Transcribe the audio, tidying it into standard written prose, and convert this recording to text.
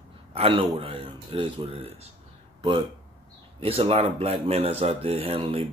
I know what I am. It is what it is. But it's a lot of black men that's out there handling their